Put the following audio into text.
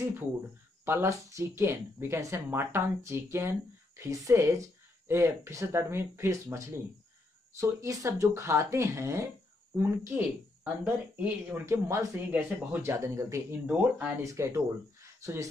Food plus chicken, we can say mutton, chicken, fishes, fishes that mean fish, मछली। सो ये सब जो खाते हैं उनके अंदर ये उनके मल से ये गैसें बहुत ज्यादा निकलती है, इंडोल एंड स्केटोल। सो जैसे।